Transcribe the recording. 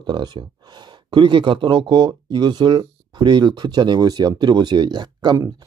갖다 놨어요. 그렇게 갖다 놓고 이것을 플레이를 터치 안 해보세요. 한번 들어보세요. 약간.